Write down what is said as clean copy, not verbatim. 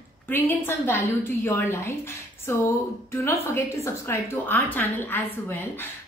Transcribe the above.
Bring in some value to your life. So do not forget to subscribe to our channel as well.